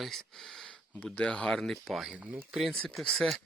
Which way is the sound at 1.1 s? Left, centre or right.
Left.